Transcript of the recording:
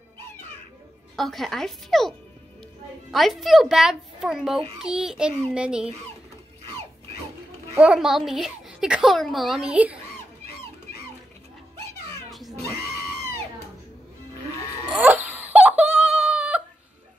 Okay, I feel bad for Moki and Minnie. Or Mommy. They call her Mommy. She's in there.